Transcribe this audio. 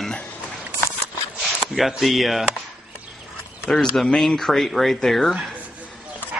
We got the, there's the main crate right there.